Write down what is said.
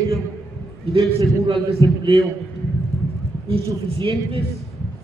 Y del seguro al desempleo, insuficientes.